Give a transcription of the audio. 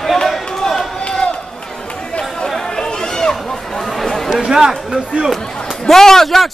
Valeu, Jackson. Valeu, Silvio. Boa, Jackson.